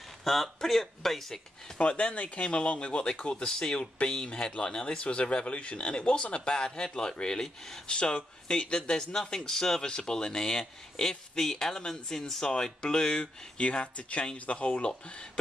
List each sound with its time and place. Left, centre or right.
0.2 s speech: centre
1.8 s speech: left; by 7.8 s centre
7.8 s speech: left